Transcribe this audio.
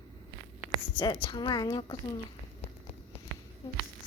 진짜 장난 아니었거든요.